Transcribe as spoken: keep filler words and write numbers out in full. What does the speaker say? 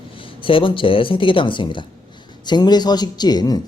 세 번째, 생태계 다양성입니다. 생물의 서식지인.